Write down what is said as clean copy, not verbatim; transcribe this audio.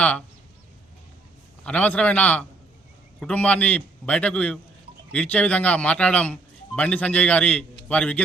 అనవసరమైన కుటుంబాన్ని బయటకు ఇడ్చే విధంగా మాట్లాడడం బండి సంజయ్ గారి వారి విజ్ఞత.